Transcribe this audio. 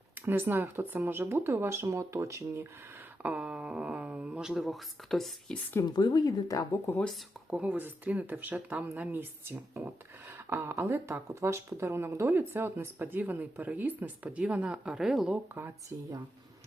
Не знаю, хто це може бути у вашому оточенні. Можливо, хтось, з ким ви виїдете, або когось, кого ви зустрінете вже там на місці. От. Але так, от ваш подарунок долі – це от несподіваний переїзд, несподівана релокація.